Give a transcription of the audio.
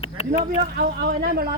พี่นกพี่นกเอาไอ้นั่นมารัด